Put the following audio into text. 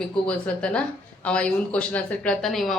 ಮಿಕ್ಕು ಓದಿಸ್ಲತ್ತಾನ. ಅವ ಇವನ್ question answer ಕೇಳತ್ತಾನ, ಇವ.